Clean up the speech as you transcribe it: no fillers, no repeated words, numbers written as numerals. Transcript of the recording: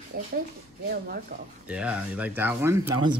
It's like real Marco. Yeah, you like that one? That one's